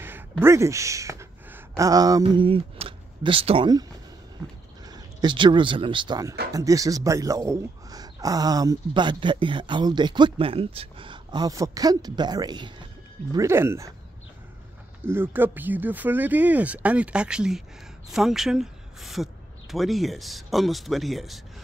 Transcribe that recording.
British. The stone is Jerusalem stone, and this is by law. But all the equipment are for Canterbury, Britain. Look how beautiful it is. And it actually functioned for 20 years, almost 20 years.